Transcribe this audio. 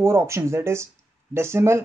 Four options, that is decimal,